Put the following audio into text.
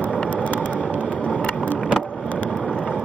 (no speech)